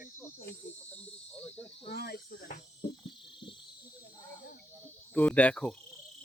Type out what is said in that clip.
তো দেখো।